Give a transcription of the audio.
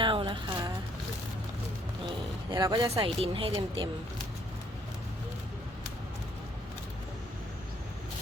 น่านะคะ นี่เดี๋ยวเราก็จะใส่ดินให้เต็มๆ